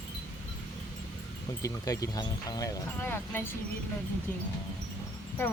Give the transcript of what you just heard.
เพิ่งกินเคยกินครั้งแรกเหรอ ครั้งแรกในชีวิตเลยจริงๆ แต่